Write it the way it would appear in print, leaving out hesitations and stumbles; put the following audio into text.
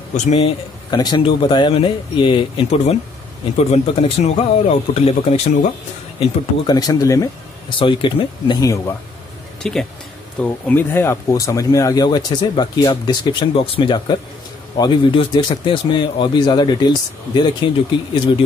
उसमें कनेक्शन जो बताया मैंने, ये इनपुट वन पर कनेक्शन होगा और आउटपुट रिले पर कनेक्शन होगा। इनपुट टू का कनेक्शन रिले में, सॉरी किट में नहीं होगा। ठीक है, तो उम्मीद है आपको समझ में आ गया होगा अच्छे से। बाकी आप डिस्क्रिप्शन बॉक्स में जाकर और भी वीडियोस देख सकते हैं, उसमें और भी ज़्यादा डिटेल्स दे रखी हैं जो कि इस वीडियो।